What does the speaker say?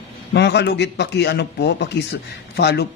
Mga kalugit, paki ano po, paki follow.